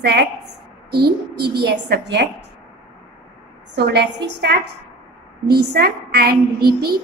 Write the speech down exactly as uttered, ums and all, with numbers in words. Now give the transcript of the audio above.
Insects in E V S subject. So let's we start. Listen and repeat.